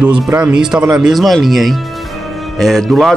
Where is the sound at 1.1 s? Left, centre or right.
Centre.